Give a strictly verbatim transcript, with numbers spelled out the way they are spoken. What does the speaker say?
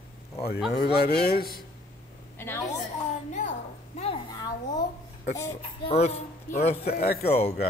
Oh, you know who that is? An owl? Uh, no, not an owl. That's it's, uh, Earth, yeah, Earth to Echo guy.